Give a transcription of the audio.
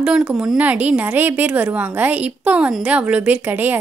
லாக்டவுனுக்கு முன்னாடி நிறைய பேர் வருவாங்க. இப்போ வந்து அவ்வளோ பேர் கிடையாது.